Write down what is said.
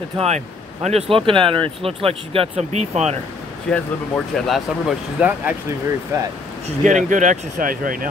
The time. I'm just looking at her and she looks like she's got some beef on her. She has a little bit more than she had last summer, but she's not actually very fat. She's getting good exercise right now.